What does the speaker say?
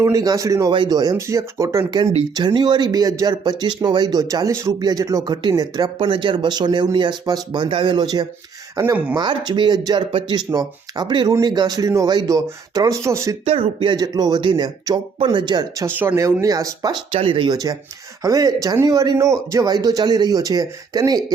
રૂની ગાંસડીનો વાયદો MCX cotton candy જાન્યુઆરી 2025નો વાયદો 40 રૂપિયા જેટલો ઘટીને 53,290ની આસપાસ બંધાવેલો છે અને માર્ચ 2025નો આપણી રૂની ગાંસડીનો વાયદો 370 રૂપિયા જેટલો વધીને 54,690ની આસપાસ ચાલી રહ્યો છે. હવે જાન્યુઆરીનો જે વાયદો ચાલી રહ્યો છે તેની